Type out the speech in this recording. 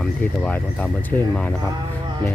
ที่ถวายหลวงตาบุญชื่นมานะครับใน